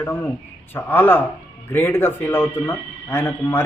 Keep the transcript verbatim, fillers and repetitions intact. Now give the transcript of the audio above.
చాలా గ్రేట్గా ఫీల్ అవుతున్నా ఆయనకు. మరి.